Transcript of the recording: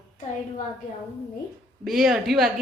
3 વાગે આવું નહીં. 2-2:30 વાગે.